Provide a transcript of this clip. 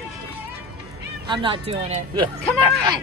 I'm not doing it. Come on!